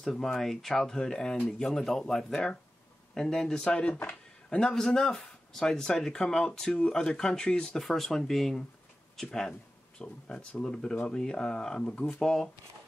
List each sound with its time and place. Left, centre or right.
0.0 s speech: centre
7.8 s speech: centre
11.8 s speech: left
12.2 s speech: centre